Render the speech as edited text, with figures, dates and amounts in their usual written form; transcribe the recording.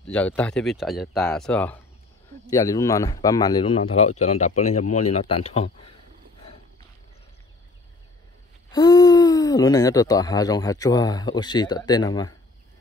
Giờ ta thì bị trả giờ ta sao giờ li lúc nó nè ba mà li lúc nó thảo cho nó đập lên cho mua li nó tàn thôi. Lúc này nó tỏ hà rong hà chua ô xì tỏ tên nào mà.